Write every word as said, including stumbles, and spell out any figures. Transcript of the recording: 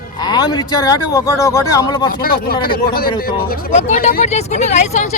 హామీలు ఇచ్చారు కాబట్టి ఒకటి ఒకటి అమలు పరుచుకుంటూ వస్తున్నారండి కూటమి ప్రభుత్వం. ఒక్కోటి ఒక్కోటి చేసుకుంటూ ఐదు సంవత్సరాలు.